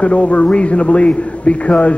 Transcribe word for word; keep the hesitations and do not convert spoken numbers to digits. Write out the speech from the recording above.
It over reasonably because.